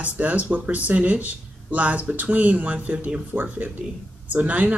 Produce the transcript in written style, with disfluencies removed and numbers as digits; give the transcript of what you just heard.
Asked us what percentage lies between 150 and 450. So 99.